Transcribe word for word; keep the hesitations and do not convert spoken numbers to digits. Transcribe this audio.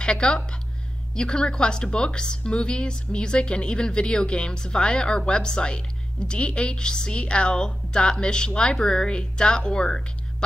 Pickup. You can request books, movies, music, and even video games via our website, d h c l dot mich library dot org.